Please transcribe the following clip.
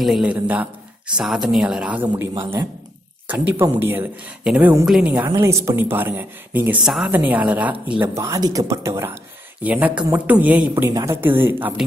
நிலையில இருந்தா சாதனையாளர் ஆக முடியுமாங்க? கண்டிப்பா முடியாது. எனவே உங்களை நீங்க அனலைஸ் பண்ணி பாருங்க. நீங்க சாதனையாளரா இல்ல பாதிக்கப்பட்டவரா? எனக்கு மட்டும் ஏன் இப்படி நடக்குது அப்படின்னு.